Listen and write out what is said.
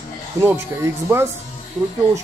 Кнопочка X-Bass, крутилочка.